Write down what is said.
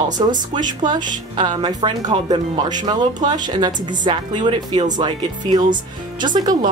Also a squish plush. My friend called them marshmallow plush, and that's exactly what it feels like. It feels just like a